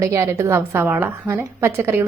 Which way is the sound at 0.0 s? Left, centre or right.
Right.